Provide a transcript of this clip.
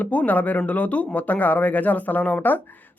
42 లోతు, మొత్తంగా 60 గజాల స్థలం అనమాట.